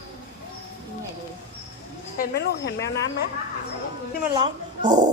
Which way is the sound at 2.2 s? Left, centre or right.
Left.